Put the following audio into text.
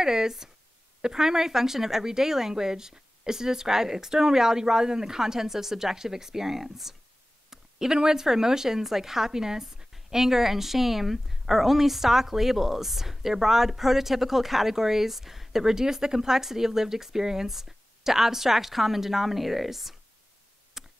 Starters, the primary function of everyday language is to describe external reality rather than the contents of subjective experience. Even words for emotions like happiness, anger, and shame are only stock labels. They're broad prototypical categories that reduce the complexity of lived experience to abstract common denominators.